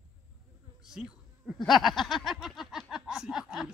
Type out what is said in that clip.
5? 5 quilos.